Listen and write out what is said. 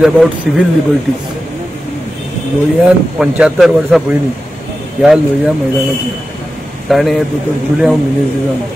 About civil liberties. लोहियान 75 वर्सां पयलीं ह्या लोहिया मैदानाचेर ताणें दोतोर जुलियांव मिनेझीसान.